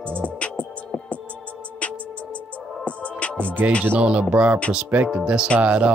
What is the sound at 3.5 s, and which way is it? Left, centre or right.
Music, right.